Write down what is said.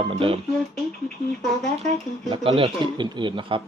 เหมือนเดิม Please use APP for Wi-Fi แล้วก็เลือกที่ configuration. อื่นๆนะครับ